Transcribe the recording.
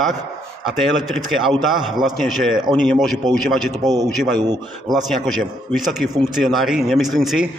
A tie elektrické autá, vlastne, že oni nemôžu používať, že to používajú vlastne akože vysokí funkcionári, nemyslím si.